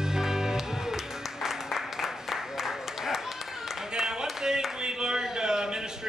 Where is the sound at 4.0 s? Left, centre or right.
Centre.